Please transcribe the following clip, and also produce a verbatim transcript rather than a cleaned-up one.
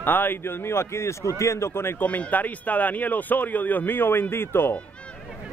Ay, Dios mío, aquí discutiendo con el comentarista Daniel Osorio, Dios mío bendito.